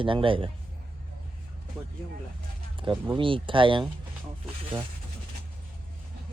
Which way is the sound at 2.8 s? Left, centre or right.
Centre.